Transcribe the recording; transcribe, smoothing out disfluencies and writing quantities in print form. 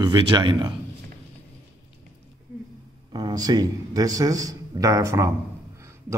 Vagina. See, this is diaphragm. The